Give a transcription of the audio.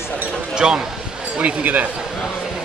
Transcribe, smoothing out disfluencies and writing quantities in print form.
John, what do you think of that?